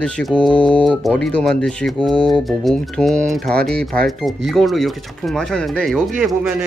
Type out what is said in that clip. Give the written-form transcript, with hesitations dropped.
만드시고 머리도 만드시고 뭐 몸통, 다리, 발톱 이걸로 이렇게 작품을 하셨는데, 여기에 보면은.